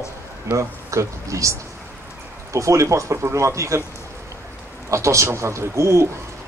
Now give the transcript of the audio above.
Në këtë listë. Po foli pak për problematikën, ato që më kanë tregu.